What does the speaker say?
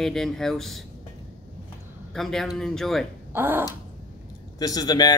Made in-house. Come down and enjoy. Oh. This is the man.